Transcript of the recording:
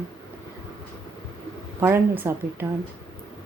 பழங்கள் சாப்பிட்டால்.